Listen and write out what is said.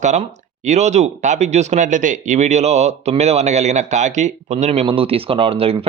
నమస్కారం. ఈరోజు టాపిక్ చూసుకున్నట్లయితే ఈ వీడియోలో 9 వన్న కలిగిన కాకి పుంజుని మీ ముందుకు తీసుకొని రావడం జరిగింది.